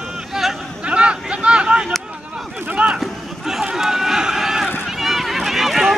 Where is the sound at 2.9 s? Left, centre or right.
Centre.